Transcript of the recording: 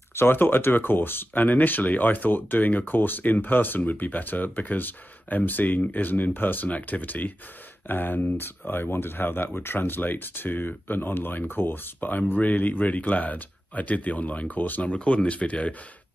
So I thought I'd do a course, and initially I thought doing a course in person would be better because emceeing is an in-person activity, and I wondered how that would translate to an online course. But I'm really, really glad I did the online course, and I'm recording this video